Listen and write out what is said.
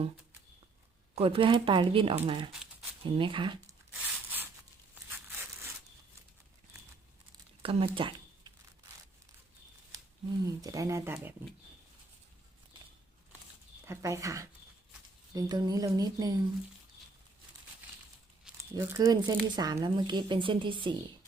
กดเพื่อให้ปลายริบบิ้นออกมา เห็นไหมคะ ก็มาจัด นี่จะได้หน้าตาแบบนี้ ถัดไปค่ะ ดึงตรงนี้ลงนิดนึง ยกขึ้นเส้นที่3แล้วเมื่อกี้เป็นเส้นที่4